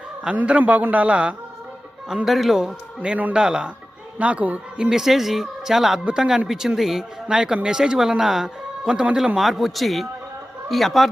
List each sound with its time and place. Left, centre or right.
0.4 s a man's voice: right
2.2 s speech: centre
2.6 s speech: centre
4.2 s a man's voice: right
4.8 s speech: centre
7.3 s speech: centre